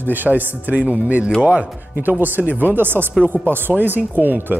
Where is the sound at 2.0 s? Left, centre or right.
Right.